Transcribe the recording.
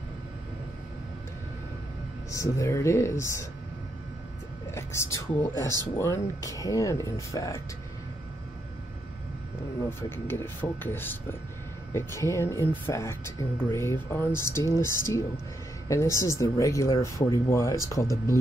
So there it is. The xTool S1 can, in fact, I don't know if I can get it focused, but it can, in fact, engrave on stainless steel. And this is the regular 40 watt. It's called the Blue.